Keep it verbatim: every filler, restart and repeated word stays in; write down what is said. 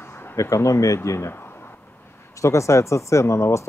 Экономия денег. Что касается цен на новостройки,